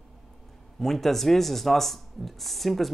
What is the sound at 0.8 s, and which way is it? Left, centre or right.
Speech, centre.